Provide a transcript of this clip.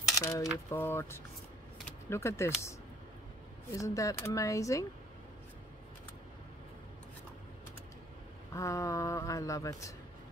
So you've got, look at this. Isn't that amazing? Oh, I love it.